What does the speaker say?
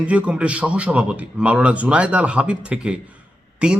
কেন্দ্রীয় কমিটির সহসভাপতি মাওলানা জুনায়েদ আল হাবিব থেকে 3